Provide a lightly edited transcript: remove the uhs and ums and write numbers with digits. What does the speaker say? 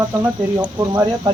பார்த்தோம்னா தெரியும், ஒரு மாதிரியா.